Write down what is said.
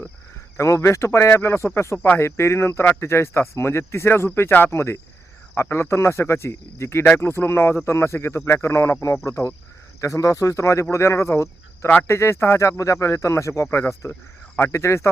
त्यामुळे बेस्ट पर्याय आपल्याला सोप्यात सोपा आहे. पेरीनंतर 48 तास म्हणजे तिसऱ्या झुपेच्या आतमध्ये आपल्याला तणनाशकाची, जी की डायक्लोसुलम नावाचं तणनाशक येतं, प्लॅकर नावानं आपण वापरत आहोत, त्या संदर्भात सविस्तर माहिती पुढे देणारच आहोत. तर 48 तासाच्या आतमध्ये आपल्याला हे तणनाशक वापरायचं असतं. 48 तास.